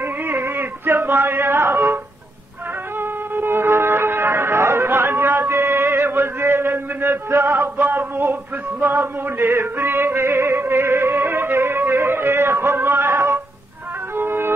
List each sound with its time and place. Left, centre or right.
0.0 s a sound: right
3.0 s music: right
7.7 s male singing: right
14.1 s music: right